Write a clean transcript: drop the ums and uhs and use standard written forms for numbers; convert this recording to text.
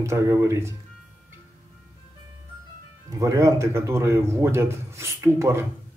Так говорить. Варианты, которые вводят в ступор.